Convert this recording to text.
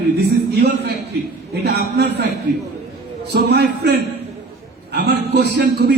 This is your factory, এটা আপনার factory. So my friend, আমার কোশ্চেন খুবই